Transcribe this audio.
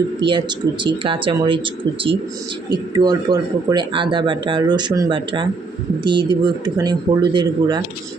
পেঁয়াজ কুচি, কাঁচামরিচ কুচি, একটু অল্প অল্প করে আদা বাটা, রসুন বাটা দিয়ে দিব, একটুখানি হলুদের গুঁড়া।